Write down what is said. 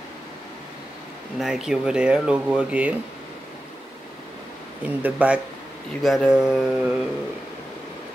Nike over there, logo again. In the back, you got a